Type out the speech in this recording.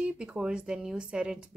Because the news hadn't